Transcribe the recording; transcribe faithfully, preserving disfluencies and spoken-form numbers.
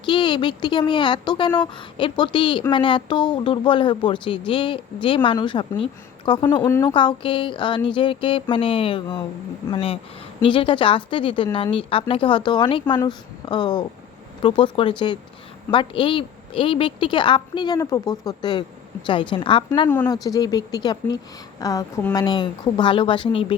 কে এই ব্যক্তিকে আমি এত কেন এর প্রতি মানে এত দুর্বল হয়ে পড়ছি? যে যে মানুষ আপনি কখনো অন্য কাউকে নিজেকে মানে মানে নিজের কাছে আসতে দিতেন না, আপনাকে হয়তো অনেক মানুষ প্রপোজ করেছে, বাট এই এই ব্যক্তিকে আপনি যেন প্রপোজ করতে চাইছেন। আপনার মনে হচ্ছে যে এই ব্যক্তিকে আপনি খুব মানে খুব ভালোবাসেন, এই।